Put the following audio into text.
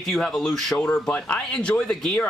you have a loose shoulder, but I enjoy the gear.